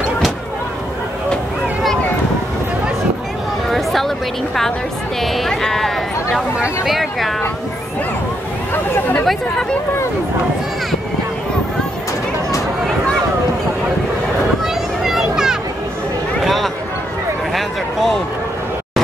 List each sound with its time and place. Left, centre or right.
3.7 s a sound: centre
5.2 s speech: centre
8.7 s speech: left
9.2 s speech: centre
14.6 s children playing: centre
16.4 s a sound: centre